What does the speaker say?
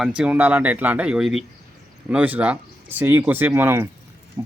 మంచిగా ఉండాలంటే ఎట్లా అంటే ఇగో ఇది ఉన్నవిషరా చెయ్యి కొద్దిసేపు మనం.